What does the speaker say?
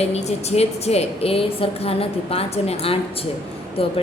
નીચે છેદ છે એ સરખા નથી, 5 અને 8 છે, તો આપણે.